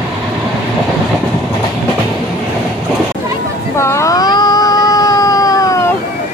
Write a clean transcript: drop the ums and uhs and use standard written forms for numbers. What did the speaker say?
Wow!